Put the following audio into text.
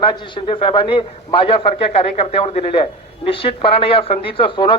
एकनाथजी शिंदे साहेबांनी माझ्यासारख्या कार्यकर्त्यावर दिलेली आहे. निश्चितपणाने या संधीचं सोनं.